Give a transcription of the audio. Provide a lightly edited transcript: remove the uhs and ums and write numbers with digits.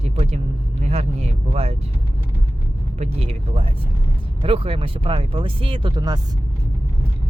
І потім негарні бувають події відбуваються. Рухаємось у правій полосі. Тут у нас.